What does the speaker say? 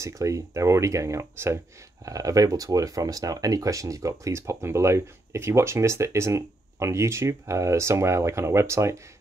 Basically, they're already going out, so available to order from us now. Any questions you've got, please pop them below. If you're watching this that isn't on YouTube, somewhere like on our website,